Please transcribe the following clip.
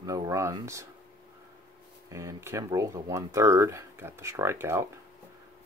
No runs. And Kimbrel, the 1/3, got the strikeout.